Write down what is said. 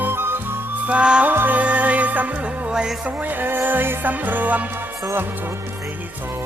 สาวเอ๋ยสำรวยสวยเอ๋ยสำรวมสวมชุดสีโส